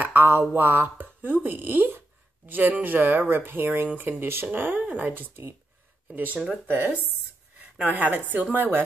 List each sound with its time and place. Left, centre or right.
0.0 s speech: right
7.8 s speech: right